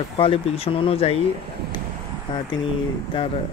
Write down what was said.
Qualification অনুযায়ী তিনি তার।